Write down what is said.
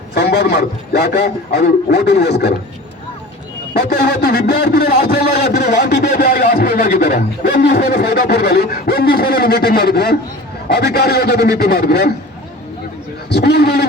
ಸಂವಾದ ಮಾಡ್ತಾರೆ. ಯಾಕ? ಅದು ಓಟಿಗೋಸ್ಕರ. ಮತ್ತೆ ಇವತ್ತು ವಿದ್ಯಾರ್ಥಿಗಳು ಹಾಸ್ಟೆಲ್ ದಿನ ವಾಂತಿ ಭೇದಿ ಆಗಿ ಹಾಸ್ಪಿಟಲ್ ಆಗಿದ್ದಾರೆ. ಒಂದ್ ದಿವಸ ಸೈದಾಪುರದಲ್ಲಿ ಒಂದ್ ದಿವಸ ಮೀಟಿಂಗ್ ಮಾಡಿದ್ರೆ, ಅಧಿಕಾರಿಗಳ ಜೊತೆ ಮೀಟಿಂಗ್ ಮಾಡಿದ್ರೆ, ಸ್ಕೂಲ್ ಬಿಲ್ಡಿಂಗ್.